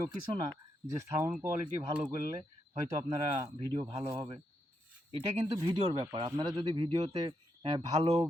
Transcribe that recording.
কিছু না যে সাউন্ড কোয়ালিটি ভালো করলে হয়তো আপনারা ভিডিও ভালো হবে, এটা কিন্তু ভিডিওর ব্যাপার। আপনারা যদি ভিডিওতে ভালো।